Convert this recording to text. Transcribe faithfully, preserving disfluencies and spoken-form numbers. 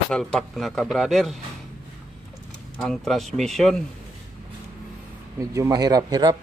Salpak na ka-brother ang transmission. Medyo mahirap-hirap.